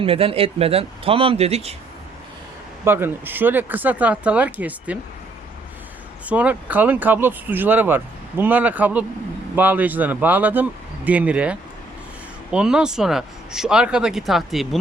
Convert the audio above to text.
Etmeden etmeden tamam dedik. Bakın şöyle kısa tahtalar kestim. Sonra kalın kablo tutucuları var. Bunlarla kablo bağlayıcılarını bağladım demire. Ondan sonra şu arkadaki tahtayı buna